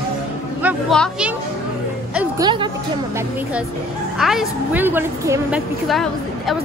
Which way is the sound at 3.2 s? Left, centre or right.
Centre.